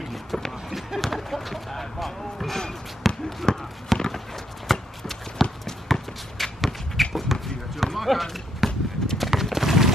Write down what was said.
You got your lock on.